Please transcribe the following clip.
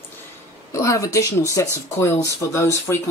It'll have additional sets of coils for those frequencies.